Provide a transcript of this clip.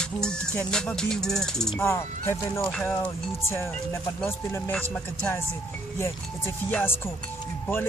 Book, it can never be real. Heaven or hell, you tell. Never lost in a match, Makatazi. Yeah, it's a fiasco. You born.